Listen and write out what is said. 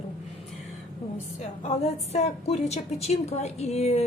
Ось. Але це куряча печінка і.